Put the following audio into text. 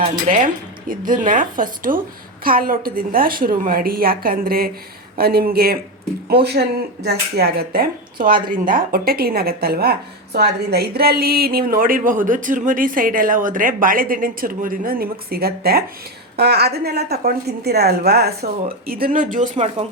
ಅಂದರೆ ಇದನ್ನು ಫಸ್ಟು ಕಾಲು ಲೋಟದಿಂದ ಶುರು ಮಾಡಿ, ಯಾಕಂದರೆ ನಿಮಗೆ ಮೋಷನ್ ಜಾಸ್ತಿ ಆಗುತ್ತೆ. ಸೊ ಆದ್ದರಿಂದ ಹೊಟ್ಟೆ ಕ್ಲೀನ್ ಆಗುತ್ತಲ್ವಾ? ಸೊ ಆದ್ದರಿಂದ ಇದರಲ್ಲಿ ನೀವು ನೋಡಿರಬಹುದು, ಚುರ್ಮುರಿ ಸೈಡೆಲ್ಲ ಹೋದರೆ ಬಾಳೆದಿಂಡಿನ ಚುರ್ಮುರಿನೂ ನಿಮಗೆ ಸಿಗತ್ತೆ. ಅದನ್ನೆಲ್ಲ ತಗೊಂಡು ತಿಂತೀರಾ ಅಲ್ವಾ? ಸೊ ಇದನ್ನು ಜ್ಯೂಸ್ ಮಾಡ್ಕೊಂಡು.